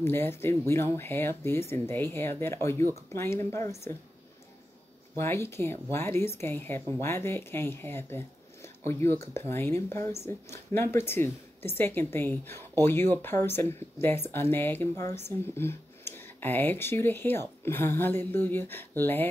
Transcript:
Nothing. We don't have this and they have that. Are you a complaining person? Why you can't? Why this can't happen? Why that can't happen? Are you a complaining person? Number two, the second thing, are you a person that's a nagging person? I ask you to help. Hallelujah.